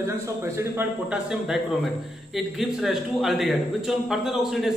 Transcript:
Presence of acidified potassium dichromate, it gives rise to aldehyde, which on further oxidation.